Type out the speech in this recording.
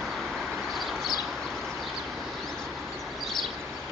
(no speech)